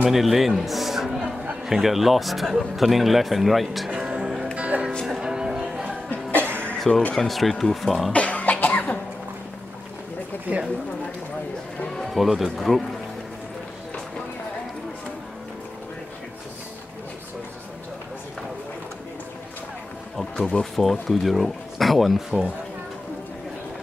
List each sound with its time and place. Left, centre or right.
0.1 s speech: centre
3.9 s music: right
5.0 s music: centre
6.9 s speech: left
7.2 s speech: centre
8.1 s cough: left
10.5 s speech: right
12.0 s speech: centre
20.3 s speech: centre
20.7 s speech: centre